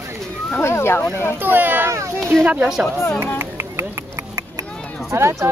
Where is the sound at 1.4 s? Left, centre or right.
Right.